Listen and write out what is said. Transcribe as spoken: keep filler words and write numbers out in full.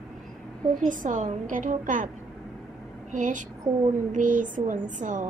รูปที่สองจะเท่ากับ h คูณ v ส่วนสอง